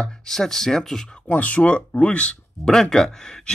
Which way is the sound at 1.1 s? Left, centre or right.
Left.